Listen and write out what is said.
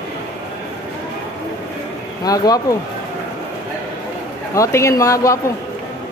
Mga gwapo. O, tingin mga gwapo.